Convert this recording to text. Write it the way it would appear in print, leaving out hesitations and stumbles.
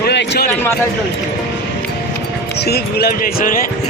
মাথায় চলছে। শুধু গোলাপ যাইছো রে।